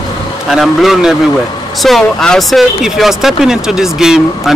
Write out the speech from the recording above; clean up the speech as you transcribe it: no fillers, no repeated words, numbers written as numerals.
And I'm blown everywhere. So I'll say if you're stepping into this game and